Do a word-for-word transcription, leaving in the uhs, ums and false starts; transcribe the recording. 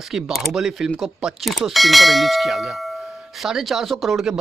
की बाहुबली फिल्म को पच्चीस सौ स्क्रीन पर रिलीज किया गया। साढ़े चार सौ करोड़ के।